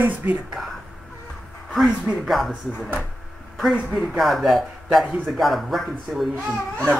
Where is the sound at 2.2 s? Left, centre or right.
Centre.